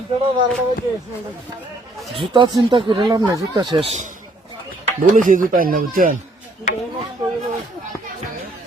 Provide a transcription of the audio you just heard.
জুতা চিন্তা করে লাভ নাই, জুতা শেষ। বলেছি জুতা না, বুঝছেন?